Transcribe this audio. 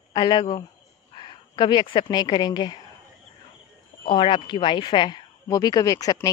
अलग हो, कभी एक्सेप्ट नहीं करेंगे। और आपकी वाइफ है, वो भी कभी एक्सेप्ट नहीं।